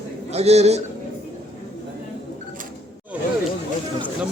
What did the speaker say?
ಹಾಗೆ ಇರಿ.